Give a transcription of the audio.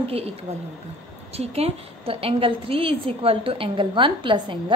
के इक्वल होगा। ठीक है, तो angle 3 is equal to angle 1 plus angle।